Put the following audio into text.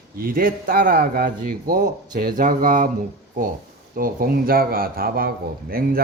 일에 따라 가지고 제자가 묻고 또 공자가 답하고 맹자.